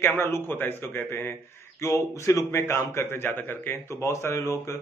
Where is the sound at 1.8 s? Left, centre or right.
Left.